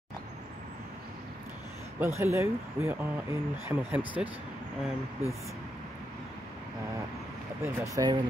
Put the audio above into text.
Well, hello, we are in Hemel Hempstead with a bit of a fair in the